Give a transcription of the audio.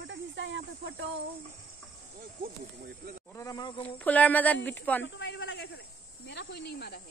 Photo खींचता है यहाँ पे फोटो। ফুলৰ মাজত বিতপন। मेरा कोई नहीं मारा है।